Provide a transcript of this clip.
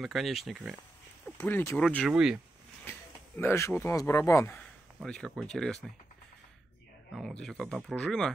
Наконечниками. Пыльники вроде живые. Дальше вот у нас барабан. Смотрите, какой интересный. Вот здесь вот одна пружина.